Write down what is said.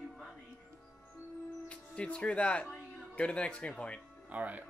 Dude, screw that. Go to the next screen point. All right.